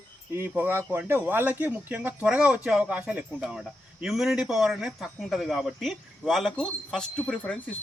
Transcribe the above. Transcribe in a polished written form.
ఈ పొగాకు అంటే వాళ్ళకి ముఖ్యంగా త్వరగా వచ్చే అవకాశాలు ఎక్కువ ఉంటాయి అన్నమాట. ఇమ్యూనిటీ పవర్ అనేది తక్కువ ఉంటుంది కాబట్టి వాళ్ళకు ఫస్ట్ ప్రిఫరెన్స్.